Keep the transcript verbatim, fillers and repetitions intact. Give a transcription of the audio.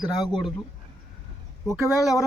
రాకూడదు. ఒకవేళ ఎవరైనా.